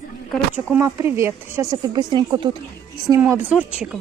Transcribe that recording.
Короче, кума, привет. Сейчас я тут быстренько тут сниму обзорчик.